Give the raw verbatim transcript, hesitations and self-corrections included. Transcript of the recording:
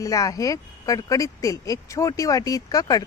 आहे कडकडीत तेल, एक छोटी वाटी इतकं कड.